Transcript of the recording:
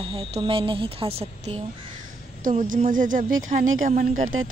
है तो मैं नहीं खा सकती हूँ। तो मुझे जब भी खाने का मन करता है।